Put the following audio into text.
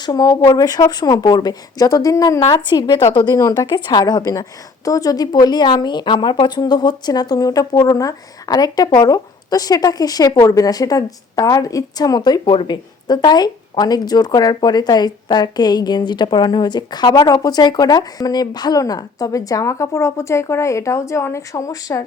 সময়ও পরবে, সব সময় পরবে, যতদিন না না ছিঁড়বে ততদিন ওটাকে ছাড় হবে না। তো যদি বলি আমি আমার পছন্দ হচ্ছে না, তুমি ওটা পরো না, আরেকটা পরো, তো সেটাকে সে পরবে না, সেটা তার ইচ্ছা মতোই পরবে। তো তাই অনেক জোর করার পরে তাই তাকে এই গেঞ্জিটা পরানো হয়েছে। খাবার অপচয় করা মানে ভালো না, তবে জামা কাপড় অপচয় করা এটাও যে অনেক সমস্যার।